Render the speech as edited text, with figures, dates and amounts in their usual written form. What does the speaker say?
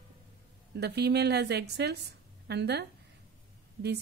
The female has egg cells and this